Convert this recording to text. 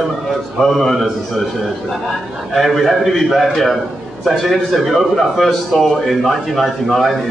Homeowners Association. And we're happy to be back here. It's actually interesting. We opened our first store in 1999.